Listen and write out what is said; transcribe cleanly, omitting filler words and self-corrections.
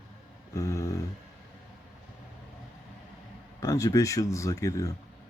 Bence 5 yıldız hak ediyor.